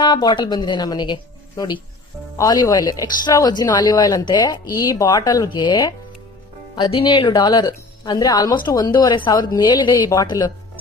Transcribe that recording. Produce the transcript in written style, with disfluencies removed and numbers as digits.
Bottle ಬಂದಿದೆ ನಮ್ಮ ಮನೆಗೆ ನೋಡಿ. Olive oil, extra virgin olive oil ಅಂತೆ. ಈ ಬಾಟಲ್ಗೆ $17, ಅಂದ್ರೆ ಆಲ್ಮೋಸ್ಟ್ 1,500 ಮೇಲಿದೆ ಈ ಬಾಟಲ್.